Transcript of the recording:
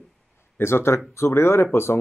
Esos tres suplidores pues son